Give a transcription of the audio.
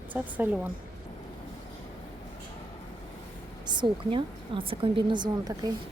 Це все льон. Сукня, а це комбінезон такий.